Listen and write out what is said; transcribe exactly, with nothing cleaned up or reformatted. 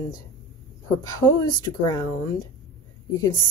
Proposed ground, you can